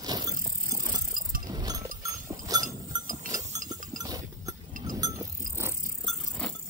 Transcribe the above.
(no speech)